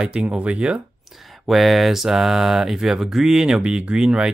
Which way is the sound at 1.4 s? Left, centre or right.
Centre.